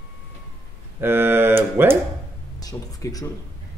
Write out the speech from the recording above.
Ouais. Si on trouve quelque chose.